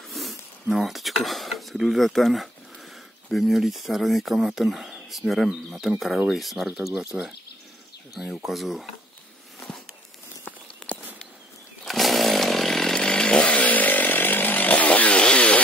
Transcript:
No, teďko tuhle ten by měl jít tady někam na ten směrem, na ten krajový smrk, takhle to je, jak na něj ukazuju.